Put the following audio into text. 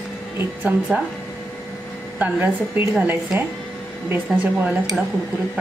1 चमचा तांदळाचं पीठ घालायचं आहे. बेसनाच्या पोळ्याला थोडा कुरकुरीत.